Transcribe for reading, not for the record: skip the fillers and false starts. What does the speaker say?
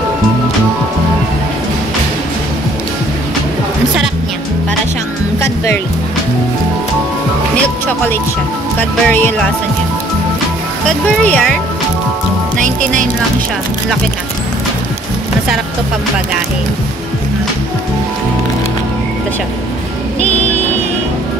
Ang sarap niya. Para siyang Cadbury. Milk chocolate siya. Cadbury yung lasa niya. Cadbury yarn. 99 lang siya. Ang laki na. Masarap to pambagahe. Ito siya.